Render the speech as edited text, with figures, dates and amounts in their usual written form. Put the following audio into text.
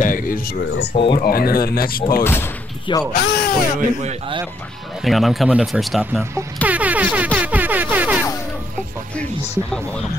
Israel. And then the next post. Yo, wait. Hang on, I'm coming to first stop now.